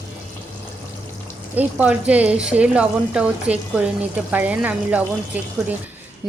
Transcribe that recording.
এই পর্যায়ে এসে লবণটাও চেক করে নিতে পারেন। আমি লবণ চেক করে।